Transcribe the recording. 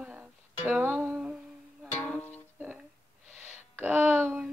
After, after going.